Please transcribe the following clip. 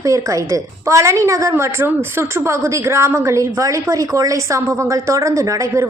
பேர் கைது. பழனி நகர் மற்றும் சுற்றுப்பகுதி கிராமங்களில் வழிப்பறி கொள்ளை சம்பவங்கள் தொடர்ந்து நடைபெறும்.